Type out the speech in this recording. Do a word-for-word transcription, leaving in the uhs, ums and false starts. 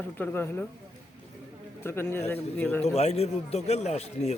উত্তোলন করা হলো, উত্তোলন করে নিয়ে নিয়ে যৌথ বাহিনীর উদ্যোগে লাশ নিয়ে।